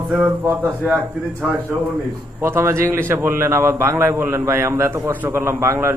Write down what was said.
7 85 31 619। প্রথমে যে ইংলিশে বললেন, আবার বাংলায় বললেন। ভাই, আমরা এত কষ্ট করলাম বাংলার।